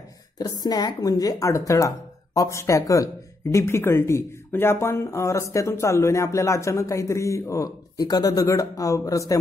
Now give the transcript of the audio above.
तर स्नॅग म्हणजे अडथळा, ऑब्स्टॅकल, डिफिकल्टी. म्हणजे आपण रस्त्यातून चाललोय आणि आपल्याला अचानक काहीतरी एखादा दगड रस्त्या.